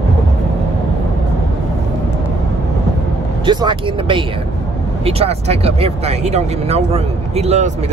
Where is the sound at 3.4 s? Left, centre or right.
Centre.